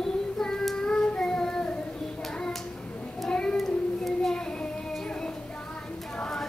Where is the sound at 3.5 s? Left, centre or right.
Centre.